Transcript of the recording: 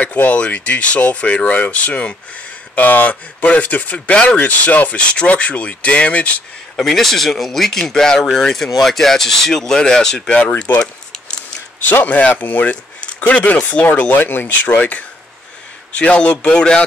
Quality desulfator, I assume. But if the battery itself is structurally damaged, I mean, this isn't a leaking battery or anything like that. It's a sealed lead acid battery, but something happened with it. Could have been a Florida lightning strike. See how low bowed out